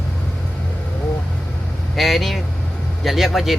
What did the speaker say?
โอ้ แอร์นี่อย่าเรียกว่าเย็น